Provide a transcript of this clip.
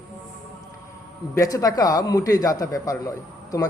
বেঁচে থাকা মোটেই যাতা ব্যাপার নয়। তোমাকে।